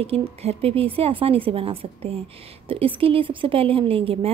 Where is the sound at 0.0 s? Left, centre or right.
Right.